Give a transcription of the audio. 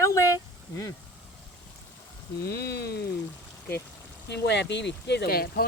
အောင်မယ်။ကဲဟင်းပွဲရပြီးပြီပြည့်စုံ ကဲဖုံး။